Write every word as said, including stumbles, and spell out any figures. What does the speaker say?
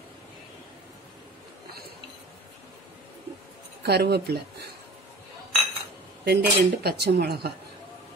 கருவேப்பிலை, ரெண்டே ரெண்டு பச்சை மிளகா.